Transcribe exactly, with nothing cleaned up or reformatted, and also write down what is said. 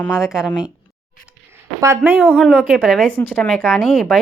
ప్రమాదకరమే. పద్మవ్యూహంలోకి ప్రవేశించటమే కానీ.